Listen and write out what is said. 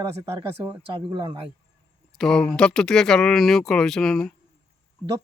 আছে, তার কাছেও চাবিগুলো নাই। তো দপ্তর থেকে কারোর নিয়োগ করা হয়েছিল না?